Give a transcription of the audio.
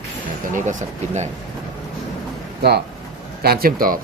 ตอนนี้ก็สั่งปริ้นได้ ก็ การเชื่อมต่อ